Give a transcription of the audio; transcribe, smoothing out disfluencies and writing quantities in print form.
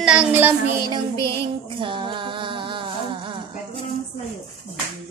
Ang lami ng bingka.